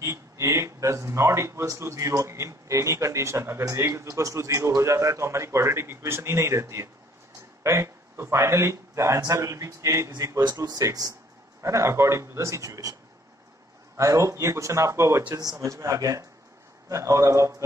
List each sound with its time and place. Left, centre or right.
0.0 s a man's voice: right
11.6 s a man's voice: right
13.9 s a man's voice: right